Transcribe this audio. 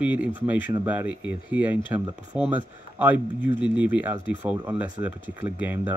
Speed information about it is here in terms of performance. I usually leave it as default unless there's a particular game that